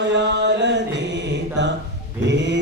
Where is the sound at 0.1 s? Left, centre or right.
Right.